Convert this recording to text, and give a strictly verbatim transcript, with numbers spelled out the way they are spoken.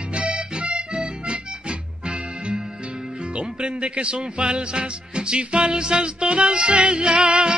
Comprende que son falsas, si falsas todas ellas.